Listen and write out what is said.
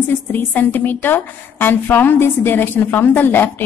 Is 3 centimeter, and from this direction, from the left,